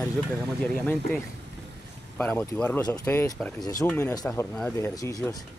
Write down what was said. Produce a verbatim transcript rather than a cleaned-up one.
Ejercicio que hacemos diariamente para motivarlos a ustedes, para que se sumen a estas jornadas de ejercicios.